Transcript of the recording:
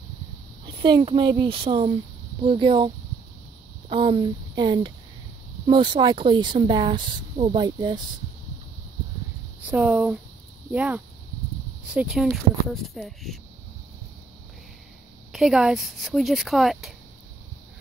I think maybe some bluegill, and most likely some bass will bite this. So, yeah, stay tuned for the first fish. Okay guys, so we just caught